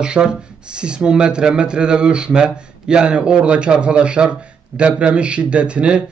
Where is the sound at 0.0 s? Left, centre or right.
Centre.